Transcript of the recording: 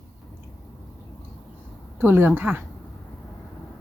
ถั่วเหลืองค่ะ